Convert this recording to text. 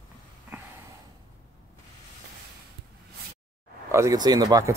As you can see in the back, it's